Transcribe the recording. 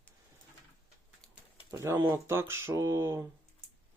Прямо так, що.